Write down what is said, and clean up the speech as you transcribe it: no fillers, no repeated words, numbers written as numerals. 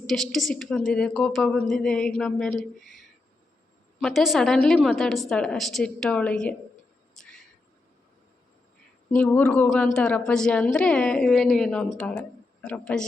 ಎಷ್ಟು ಸಿಟ್ಟು ಬಂದಿದೆ, ಕೋಪ ಬಂದಿದೆ ಈಗ ನಮ್ಮ ಮೇಲೆ. ಮತ್ತು ಸಡನ್ಲಿ ಮಾತಾಡಿಸ್ತಾಳೆ, ಅಷ್ಟು ಸಿಟ್ಟು ಅವಳಿಗೆ. ನೀವು ಊರಿಗೆ ಹೋಗು ಅಂತ ಅವ್ರ ಅಪ್ಪಾಜಿ ಅಂದರೆ ಏನು ಏನು ಅಂತಾಳೆ ಅವ್ರ ಅಪ್ಪಾಜಿ.